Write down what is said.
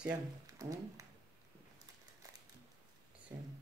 See am? See am.